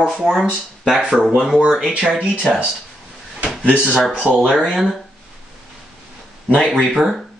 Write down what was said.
Forums, back for one more HID test. This is our Polarion Night Reaper.